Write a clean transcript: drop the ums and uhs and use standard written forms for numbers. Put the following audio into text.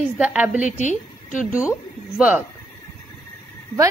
Is the ability to do work. What